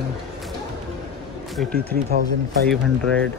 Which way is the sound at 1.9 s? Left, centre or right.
Right.